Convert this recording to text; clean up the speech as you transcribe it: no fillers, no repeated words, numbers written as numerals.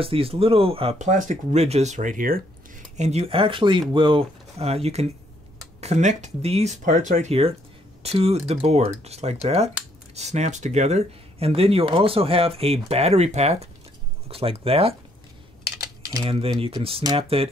These little plastic ridges right here, and you actually will, you can connect these parts right here to the board, just like that. Snaps together. And then you also have a battery pack, looks like that. And then you can snap that